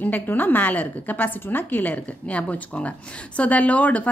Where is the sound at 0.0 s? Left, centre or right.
Left.